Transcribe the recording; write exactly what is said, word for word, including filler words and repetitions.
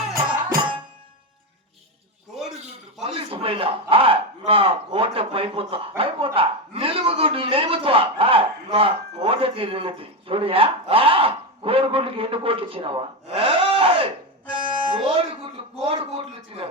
కోడిగుడ్లు పలిసిపోయినా ఆ, నా కోట పైపోతా. పైపోతా. నిలువుగుడ్లు నేముతా ఆ, నా కోట తీరినది. చూడయా, ఆ! కోడిగుడ్లకి ఎన్ని కోట్లు ఇచ్చినావా? ఏయ్! కోడిగుడ్లు కోడి కోట్లు ఇచ్చిన.